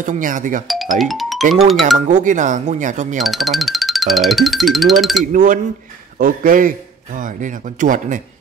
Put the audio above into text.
Trong nhà thì kìa. Ấy, cái ngôi nhà bằng gỗ kia là ngôi nhà cho mèo các bạn ơi. Ấy, xịn luôn, xịn luôn. Ok. Rồi, đây là con chuột này.